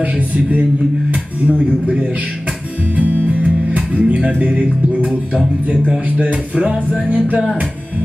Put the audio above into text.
Же себе ненужную брешь. Не на берег плыву там, где каждая фраза не та.